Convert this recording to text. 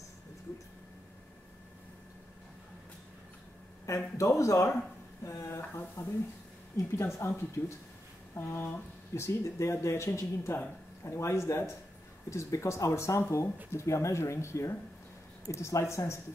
That's good. And those are they impedance amplitude? You see, they are changing in time. And why is that? It is because our sample that we are measuring here, it is light sensitive.